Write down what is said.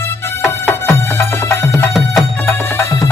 (no speech)